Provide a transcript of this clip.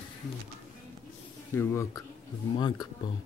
You look remarkable.